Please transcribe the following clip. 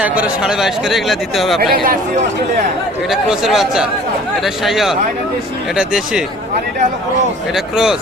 একবারে 22.5 করে এগুলা দিতে হবে আপনাকে। এটা ক্রসের বাচ্চা, এটা শাহিওয়াল, এটা দেশি, এটা ক্রস।